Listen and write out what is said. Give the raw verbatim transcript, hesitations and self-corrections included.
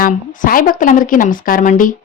సాయి భక్తులందరికీ నమస్కారం అండి.